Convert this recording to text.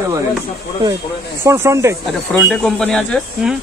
ফ্রন্টে। আচ্ছা, ফ্রন্টে কোম্পানি আছে।